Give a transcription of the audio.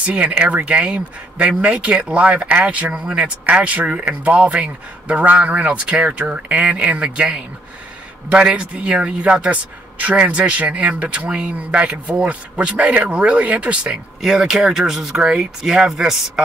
See in every game, they make it live action when it's actually involving the Ryan Reynolds character and in the game. But it's, you know, you got this transition in between back and forth, which made it really interesting. Yeah, the characters was great. You have this